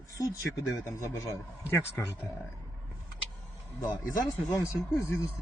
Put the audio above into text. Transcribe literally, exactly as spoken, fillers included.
В суд чи куди ви там забажаєте. Як скажете? Да. І зараз ми з вами спілкуємося згідно.